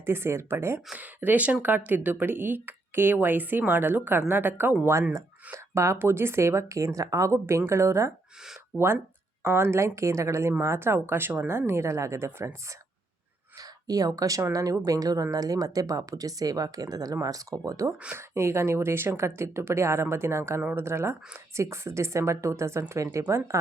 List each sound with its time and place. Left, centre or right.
0.0 s a woman's voice: right
0.9 s speech: right
5.7 s a woman's voice: right
9.4 s a woman's voice: right
13.6 s speech: right
18.2 s a woman's voice: right